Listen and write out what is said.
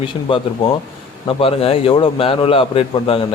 Machine பார்த்துருப்போம். நான் பாருங்கள் எவ்வளோ மேனுவலாக ஆப்ரேட் பண்ணுறாங்கன்னு.